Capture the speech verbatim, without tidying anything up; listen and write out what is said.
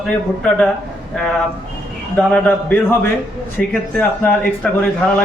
ভুট্টাটা দানাটা বের হবে, সেক্ষেত্রে আপনার এক্সট্রা করে ঝাড়া।